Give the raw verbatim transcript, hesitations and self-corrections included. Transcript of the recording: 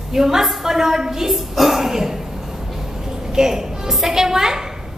You must follow this procedure. Okay. The second one.